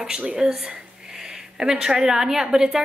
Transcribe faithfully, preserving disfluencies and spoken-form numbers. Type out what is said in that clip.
Actually is. I haven't tried it on yet, but it's